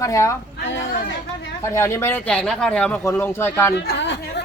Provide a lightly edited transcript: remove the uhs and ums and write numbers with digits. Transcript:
เข้าแถว เข้าแถวนี้ไม่ได้แจกนะเข้าแถวมาขนลงช่วยกัน